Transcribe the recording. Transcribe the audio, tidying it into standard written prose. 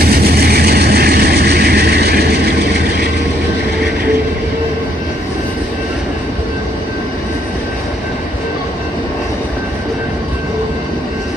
(no speech)